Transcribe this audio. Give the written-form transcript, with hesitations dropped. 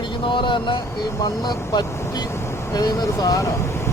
ഒഴിക്കുന്ന പോലെ തന്നെ ഈ മണ്ണ് പറ്റി കഴിയുന്നൊരു സാധനമാണ്.